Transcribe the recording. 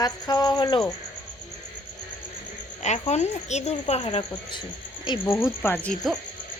ভাত খাওয়া হলো, এখন ইঁদুর পাহারা করছে। এই বহুত পাজি তো।